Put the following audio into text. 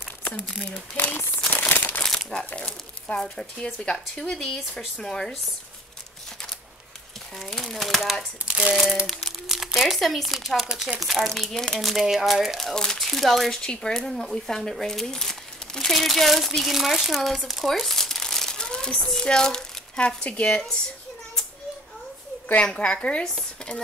Some tomato paste. We got their flour tortillas. We got two of these for s'mores. Okay, and then we got their semi-sweet chocolate chips are vegan, and they are $2 cheaper than what we found at Raley's. And Trader Joe's vegan marshmallows, of course. We still have to get graham crackers. And